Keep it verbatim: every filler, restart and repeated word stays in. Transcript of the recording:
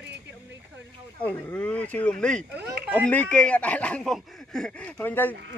អឺជឿអ៊ំនេះអ៊ំនេះគេអត់ដែរឡើងបងវិញទៅ។